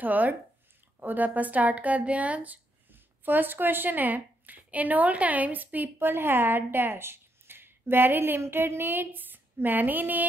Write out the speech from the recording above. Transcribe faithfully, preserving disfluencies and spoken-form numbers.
third, اوہدا آپاں start کردے ہاں اج۔ فرسٹ کوئسچن ہے، in old times people had dash very limited needs, many needs.